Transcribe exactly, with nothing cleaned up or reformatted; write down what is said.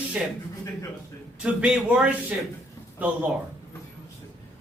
To be worship the Lord.